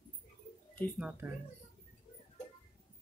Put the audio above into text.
This not done.